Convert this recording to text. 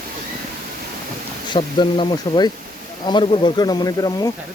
সাবধান নামো সবাই, আমার উপর ভর করো না মনে করে আম্মু।